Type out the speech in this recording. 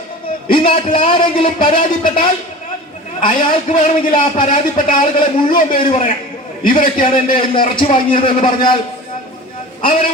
ഈ നാട്ടിൽ ആരെങ്കിലും പരാതിപ്പെട്ടാൽ അയാൾക്ക് വേണമെങ്കിൽ ആ പരാതിപ്പെട്ട ആളുകളെ മുഴുവൻ പേര് പറയാം. ഇവരൊക്കെയാണ് എന്റെ ഇറച്ചി വാങ്ങിയത് എന്ന് പറഞ്ഞാൽ അവരെ.